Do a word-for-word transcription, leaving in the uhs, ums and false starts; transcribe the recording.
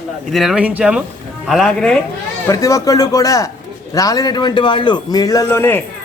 ఇది నిర్వహించాము. అలాగనే ప్రతి ఒక్కళ్ళు కూడా రాలేనటువంటి వాళ్ళు మీ ఇళ్లలోనే.